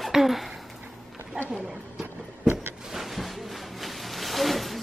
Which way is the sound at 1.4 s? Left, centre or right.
Right.